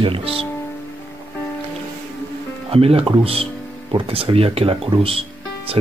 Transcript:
Cielos. Amé la cruz porque sabía que la cruz